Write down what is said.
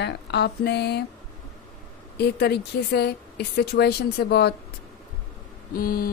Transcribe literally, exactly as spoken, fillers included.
आपने एक तरीके से इस सिचुएशन से बहुत।